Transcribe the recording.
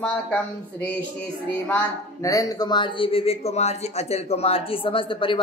अस्माकं श्री श्री श्रीमान नरेंद्र कुमार जी, विवेक कुमार जी, अचल कुमार जी समस्त परिवार।